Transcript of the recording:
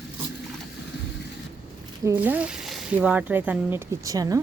ఇలా ఈ వాటర్ అయితే అన్నిటికి ఇచ్చాను.